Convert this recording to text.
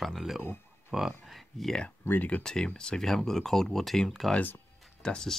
A little, but yeah, really good team. So if you haven't got the Cold War team, guys, that's just.